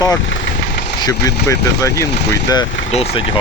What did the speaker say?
Так, щоб відбити загінку, йде досить гарно.